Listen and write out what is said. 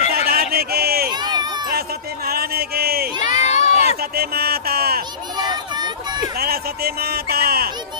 सरदारनी की, सरस्वती महारानी की, सरस्वती माता, सरस्वती माता।